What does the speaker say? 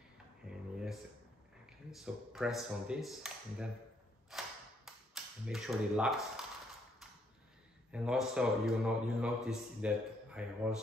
And yes, okay, so press on this and then make sure it locks. And also you notice that I